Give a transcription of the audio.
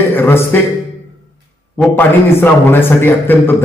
रस्ते व पाणी निचरा होण्यासाठी अत्यंत.